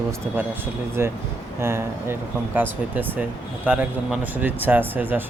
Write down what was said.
বুঝতে পারে আসলে যে হ্যাঁ, এরকম কাজ হইতেছে। তার একজন মানুষের ইচ্ছা আছে যে।